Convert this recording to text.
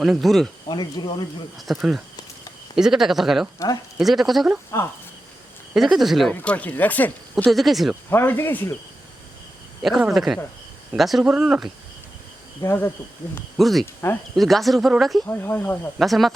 অনেক দূরে। অনেক দূরে, অনেক দূরে। আস্তাগফিরুল্লাহ। এই জায়গাটা কোথায় গেল? হ্যাঁ? এই জায়গাটা কোথায় গেল? এই জায়গায় তো ছিল। কয় কি দেখছেন? ও তো এই জায়গায় ছিল। হয়, ওই জায়গায় ছিল। এখন আবার দেখেন গাছের উপর হলো নাকি? দেখা যায় তো। গুরুজি, হ্যাঁ? ওই যে গাছের উপর ওটা কি? হয় হয় হয় হয়। গাছের মাথা।